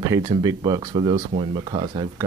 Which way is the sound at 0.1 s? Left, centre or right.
Centre.